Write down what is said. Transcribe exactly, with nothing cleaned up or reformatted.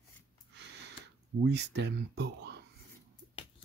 Wistempo.